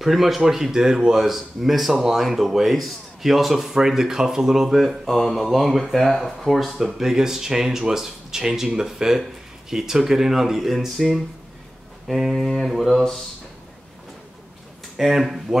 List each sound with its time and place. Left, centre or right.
0.0 s speech: centre
15.0 s speech: centre